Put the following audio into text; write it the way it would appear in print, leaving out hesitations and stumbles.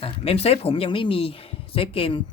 Mem save ผมยังไม่มี save เกม